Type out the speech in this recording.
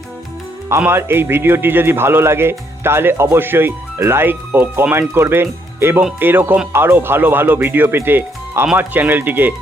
আমার এই ভিডিওটি যদি ভালো লাগে তাহলে অবশ্যই লাইক ও কমেন্ট করবেন এবং এরকম আরও ভালো ভালো ভিডিও পেতে আমার চ্যানেলটিকে।